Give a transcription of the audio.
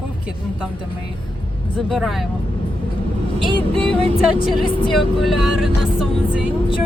Ну, там, де ми їх забираємо. І дивиться через ті окуляри на сонце, і нічого.